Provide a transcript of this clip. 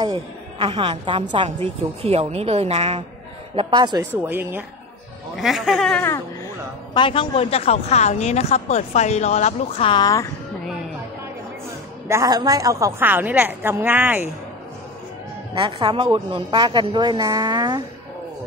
อาหารตามสั่งสีเขียวๆนี่เลยนะ และป้าสวยๆอย่างเงี้ย ป้ายข้างบนจะขาวๆอย่างนี้นะคะ เปิดไฟรอรับลูกค้านี่ ได้ไม่เอาขาวๆนี่แหละจำง่าย นะคะ มาอุดหนุนป้ากันด้วยนะ